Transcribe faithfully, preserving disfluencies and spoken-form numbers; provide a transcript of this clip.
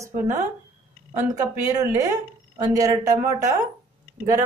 Spoon, ಒಂದು cup ಈರುಳ್ಳಿ, ಒಂದೆರಡು ಟೊಮೊಟೊ, ಗರಂ.